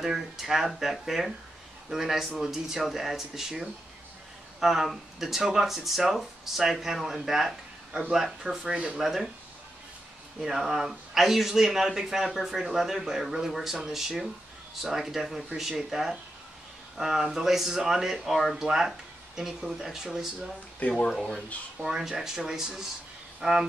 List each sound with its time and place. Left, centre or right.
0.0 s speech: centre
8.7 s speech: right
9.0 s speech: centre
10.4 s speech: centre
20.9 s speech: centre
21.8 s speech: centre